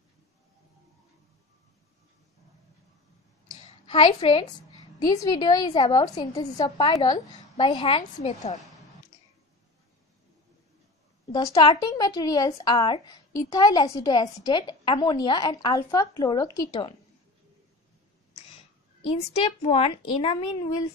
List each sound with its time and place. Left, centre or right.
3.4 s a sound: left
5.0 s speech: centre
11.3 s speech: centre
19.1 s a woman's voice: left